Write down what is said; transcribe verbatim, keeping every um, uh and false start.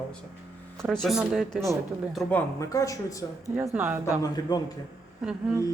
Тобто, Коротше, треба йти ну, ще туди. Труба накачується, Я знаю, так. там на гребенки. Да. Угу. І